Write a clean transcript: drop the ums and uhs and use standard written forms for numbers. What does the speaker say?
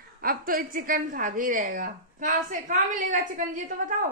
अब तो ये चिकन खा के ही रहेगा। कहाँ से कहाँ मिलेगा चिकन ये तो बताओ।